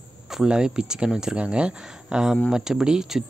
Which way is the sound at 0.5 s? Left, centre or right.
Centre.